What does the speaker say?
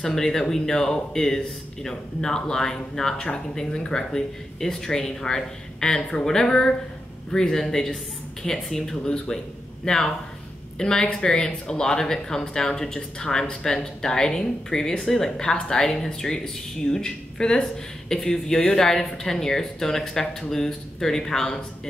Somebody that we know is, not lying, not tracking things incorrectly, is training hard, and for whatever reason, they just can't seem to lose weight. Now, in my experience, a lot of it comes down to just time spent dieting previously. Like past dieting history is huge for this. If you've yo-yo dieted for 10 years, don't expect to lose 30 pounds.